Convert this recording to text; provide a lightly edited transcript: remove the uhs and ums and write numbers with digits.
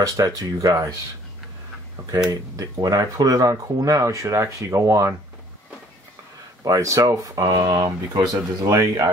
That to you guys. Okay, when I put it on cool now, it should actually go on by itself. Because of the delay, I